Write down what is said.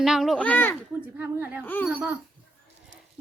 น้องลูกให้ คุณสิพาเมื่อแล้วเมื่อบ่